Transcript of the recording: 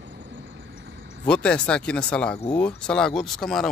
Vou testar aqui nessa lagoa. Essa lagoa dos camarão.